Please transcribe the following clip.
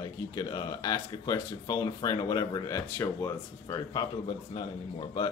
Like you could ask a question, phone a friend, or whatever that show was. It was very popular, but it's not anymore. But